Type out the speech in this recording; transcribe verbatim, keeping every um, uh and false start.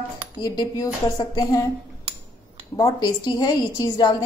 ये dip use कर सकते हैं, बहुत टेस्टी है। ये चीज़ डाल दें।